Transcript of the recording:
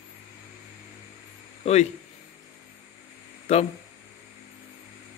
Uy. Tom.